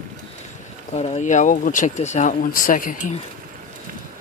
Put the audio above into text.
But yeah, we'll go check this out in 1 second here.